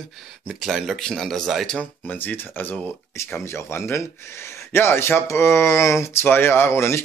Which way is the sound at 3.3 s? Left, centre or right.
Left.